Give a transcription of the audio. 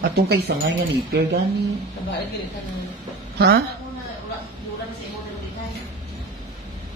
Atong kay sangay nga liquor gani. Kabae dili ka na. Ha? Wala sa imo.